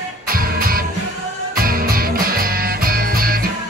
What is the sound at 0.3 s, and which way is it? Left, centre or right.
Music, right.